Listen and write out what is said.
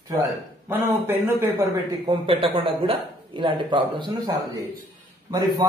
12. మనం pen paper పెట్టకుండా కూడా ఇలాంటి ప్రాబ్లమ్స్ ను సాల్వ్ చేయొచ్చు. మరి.